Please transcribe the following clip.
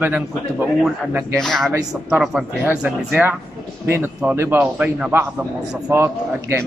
أبدا كنت بقول أن الجامعة ليست طرفا في هذا النزاع بين الطالبة وبين بعض موظفات الجامعة.